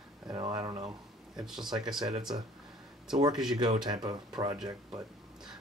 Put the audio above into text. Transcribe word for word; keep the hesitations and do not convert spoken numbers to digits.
You know, I don't know. It's just like I said, it's a it's a work as you go type of project, but.